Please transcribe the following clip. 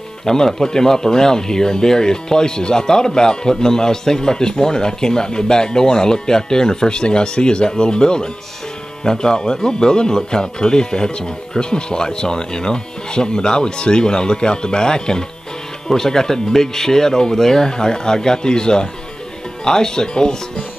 I'm going to put them up around here in various places. I thought about putting them, I was thinking about this morning, I came out to the back door and I looked out there and the first thing I see is that little building. And I thought, well, that little building looked kind of pretty if it had some Christmas lights on it, you know. Something that I would see when I look out the back. And of course, I got that big shed over there. I got these icicles.